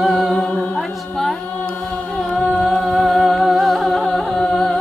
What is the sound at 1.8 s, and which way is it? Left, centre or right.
Music, centre.